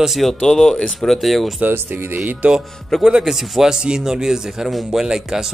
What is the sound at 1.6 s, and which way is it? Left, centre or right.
Speech, right.